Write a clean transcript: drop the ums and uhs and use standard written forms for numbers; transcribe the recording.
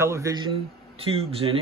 Television tubes in it.